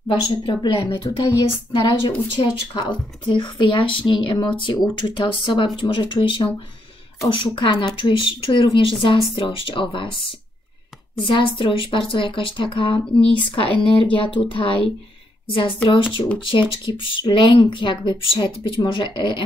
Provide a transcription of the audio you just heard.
Wasze problemy. Tutaj jest na razie ucieczka od tych wyjaśnień, emocji, uczuć. Ta osoba być może czuje się oszukana, czuje również zazdrość o Was. Zazdrość, bardzo jakaś taka niska energia tutaj, zazdrości, ucieczki, lęk jakby przed być może.